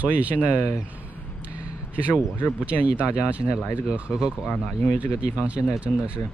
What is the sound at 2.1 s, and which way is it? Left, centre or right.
Speech, right.